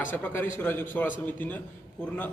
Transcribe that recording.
अशा प्रकारे शिवराज्याभिषेक सोहळा समितीनं पूर्ण.